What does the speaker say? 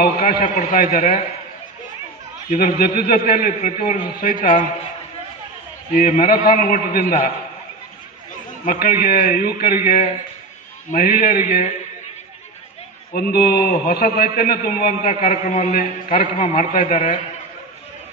ಅವಕಾಶ ಕೊಡ್ತಾ ಇದ್ದಾರೆ. ಇದರ ಜೊತೆ ಜೊತೆಯಲ್ಲಿ ಪ್ರತಿ ವರ್ಷ ಸಹಿತ ಈ ಮ್ಯಾರಥಾನ್ ಓಟದಿಂದ ಮಕ್ಕಳಿಗೆ, ಯುವಕರಿಗೆ, ಮಹಿಳೆಯರಿಗೆ ಒಂದು ಹೊಸ ಚೈತನ್ಯ ತುಂಬುವಂಥ ಕಾರ್ಯಕ್ರಮ ಮಾಡ್ತಾ ಇದ್ದಾರೆ.